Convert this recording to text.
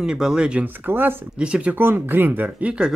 Либо Legends класс Decepticon Grinder. И, как